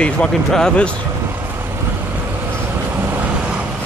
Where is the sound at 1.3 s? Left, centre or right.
Right.